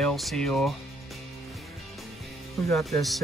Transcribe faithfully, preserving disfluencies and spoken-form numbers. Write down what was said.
Seal. We got this.